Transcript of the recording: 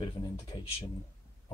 Bit of an indication.